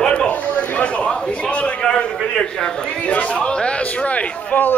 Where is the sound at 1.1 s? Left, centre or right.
Left.